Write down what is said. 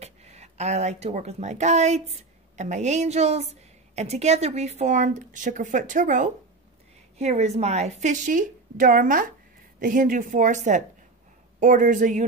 I like to work with my guides and my angels, and together we formed Sugarfoot Tarot. Here is my fishy Dharma, the Hindu force that orders the